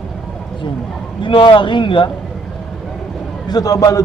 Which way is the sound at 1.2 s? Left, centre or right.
Left.